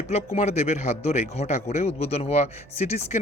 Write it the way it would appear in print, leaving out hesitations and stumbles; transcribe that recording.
বিপ্লব কুমার দেবের হাত ধরে ঘটা করে উদ্বোধন হওয়া সিটি স্ক্যান।